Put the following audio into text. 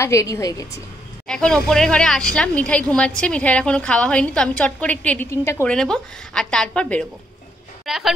আর ready হয়ে গেছি। এখন ওপরের ঘরে আসলাম, মিঠাই ঘুমাচ্ছে, মিঠাইয়ের এখনো খাওয়া হয়নি, তো আমি চট করে একটু এডিটিংটা করে নেব আর তারপর বেরোবো। এখন।